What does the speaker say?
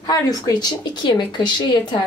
Her yufka için 2 yemek kaşığı yeterli.